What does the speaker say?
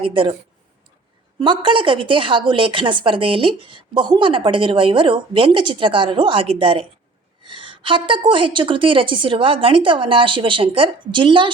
ಆಗಿದ್ದರು. ಮಕ್ಕಳ ಕವಿತೆ ಹಾಗೂ ಲೇಖನ ಸ್ಪರ್ಧೆಯಲ್ಲಿ ಬಹುಮಾನ ಪಡೆದಿರುವ ಇವರು ವ್ಯಂಗ್ಯಚಿತ್ರಕಾರರೂ ಆಗಿದ್ದಾರೆ. 10ಕ್ಕೂ ಹೆಚ್ಚು ಕೃತಿ ರಚಿಸಿರುವ ಗಣಿತವನ ಶಿವಶಂಕರ್ ಜಿಲ್ಲಾ.